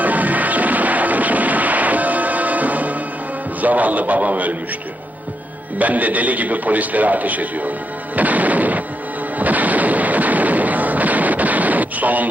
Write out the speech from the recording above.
Zavallı babam ölmüştü. Ben de deli gibi polislere ateş ediyordum. Sonunda.